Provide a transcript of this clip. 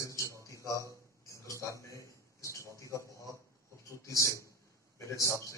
इस चुनौती का हिंदुस्तान ने इस चुनौती का बहुत खूबसूरती से मेरे हिसाब से।